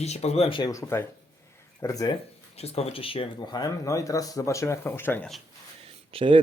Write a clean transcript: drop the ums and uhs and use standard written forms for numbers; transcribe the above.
Widzicie, pozbyłem się już tutaj rdzy. Wszystko wyczyściłem, wydmuchałem. No i teraz zobaczymy, jak ten uszczelniacz. Czy